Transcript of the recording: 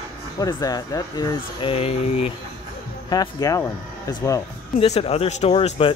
What is that? That is a half gallon as well. This at other stores, but